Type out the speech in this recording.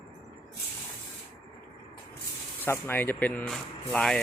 ซับในจะเป็นลาย